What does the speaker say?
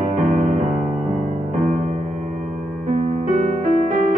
(no speech)